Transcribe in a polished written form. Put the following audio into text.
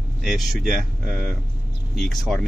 És ugye iX30.